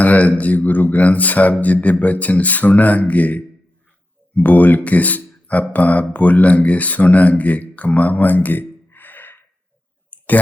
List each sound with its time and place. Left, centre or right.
0.0 s speech: left